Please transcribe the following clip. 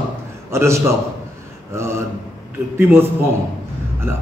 Other staff. The team was formed. And.